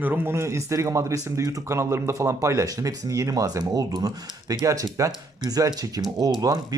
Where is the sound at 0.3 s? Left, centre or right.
Right.